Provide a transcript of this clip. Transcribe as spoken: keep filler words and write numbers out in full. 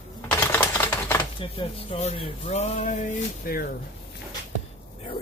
Let's get that started right there. There we